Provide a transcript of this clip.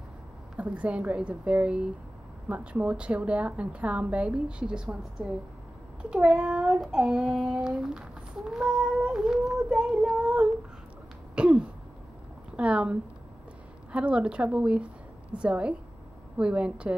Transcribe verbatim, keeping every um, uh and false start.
Alexandra is a very much more chilled out and calm baby. She just wants to kick around and smile at you all day long. um, had a lot of trouble with Zoe. We went to